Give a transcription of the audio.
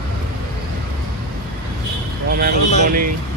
Ma'am, good morning.